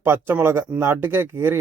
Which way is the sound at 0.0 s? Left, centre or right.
Right.